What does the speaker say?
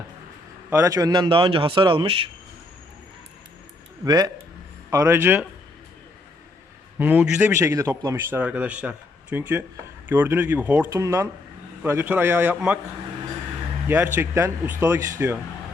Araç önden daha önce hasar almış ve aracı mucize bir şekilde toplamışlar arkadaşlar. Çünkü gördüğünüz gibi hortumdan radyatör ayağı yapmak gerçekten ustalık istiyor.